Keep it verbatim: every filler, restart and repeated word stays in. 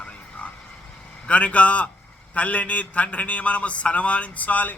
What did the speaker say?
ఉన్నారు. గనుక తల్లిని తండ్రిని మనము సన్మానించాలి.